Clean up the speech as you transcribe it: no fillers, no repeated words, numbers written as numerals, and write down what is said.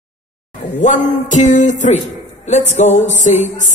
1, 2, 3. Let's go, 6.